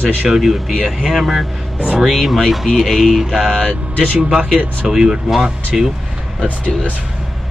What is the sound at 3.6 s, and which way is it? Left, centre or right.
Speech, right.